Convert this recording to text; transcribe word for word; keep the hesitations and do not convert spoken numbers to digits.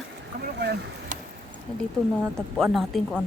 Dito na tagpuan natin kung ano.